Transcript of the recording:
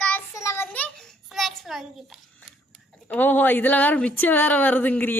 காசுல வந்து ஸ்நாக்ஸ் வாங்கிப்பேன். ஓஹோ, இதில் வேற மிச்சம் வேற வருதுங்கிறியே.